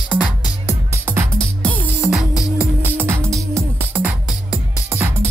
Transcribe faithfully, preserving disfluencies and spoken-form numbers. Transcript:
(no speech)